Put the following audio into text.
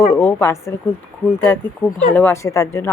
ও parcel খুলতে আর কি খুব ভালোবাসে, তার জন্য।